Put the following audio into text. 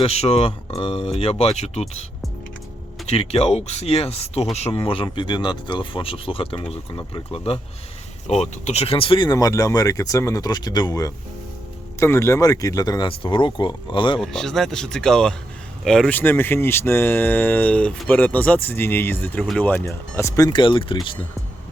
Те, що я бачу, тут тільки AUX є з того, що ми можемо під'єднати телефон, щоб слухати музику, наприклад. Да? От. Тут ще hands-free нема для Америки, це мене трошки дивує. Це не для Америки, і для 13-го року, але отак. Ще знаєте, що цікаво? Ручне механічне вперед-назад сидіння їздить регулювання, а спинка електрична.